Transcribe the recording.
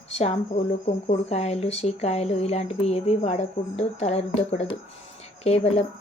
షాంపూలు, కుంకుడుకాయలు, షీకాయలు ఇలాంటివి ఏవి వాడకూడదు, తల రుద్దకూడదు. కేవలం.